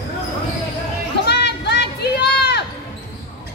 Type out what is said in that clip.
Come on, Black, D up!